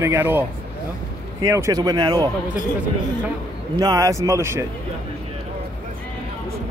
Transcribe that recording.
At all. No? He had no chance of winning at all. But was it because he was the top? Nah, that's some other shit.